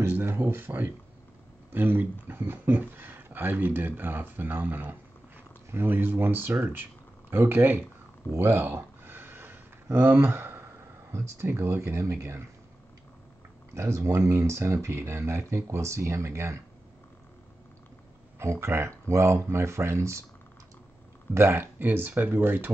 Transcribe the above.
That whole fight. And we Ivy did phenomenal. We only used one surge. Okay, well, let's take a look at him again. That is one mean centipede, and I think we'll see him again. Okay, well, my friends, that is February